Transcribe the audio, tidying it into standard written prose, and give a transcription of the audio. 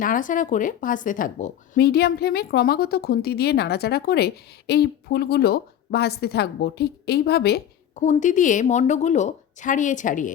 নাড়াচাড়া করে ভাজতে থাকবো। মিডিয়াম ফ্লেমে ক্রমাগত খুন্তি দিয়ে নাড়াচাড়া করে এই ফুলগুলো ভাজতে থাকবো। ঠিক এইভাবে খুন্তি দিয়ে মণ্ডগুলো ছাড়িয়ে ছাড়িয়ে।